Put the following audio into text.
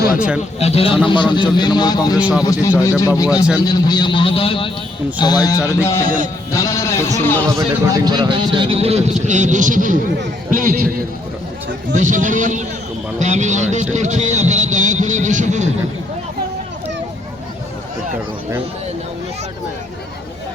আছেন, 6 নম্বর অঞ্চল তৃণমূল কংগ্রেস সভাপতি জয়দেব বাবু আছেন। সবাই চারিদিক থেকে খুব সুন্দরভাবে ডেকোরেটিং করা হয়েছে। করা হয়েছে, খুব ভালো করা হয়েছে। প্রত্যেকটা রোডে।